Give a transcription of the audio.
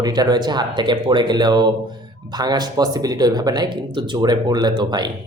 বডিটা রয়েছে, হাত থেকে পড়ে গেলেও ভাঙার পসিবিলিটি ওইভাবে নাই, কিন্তু জোরে পড়লে তো ভাই।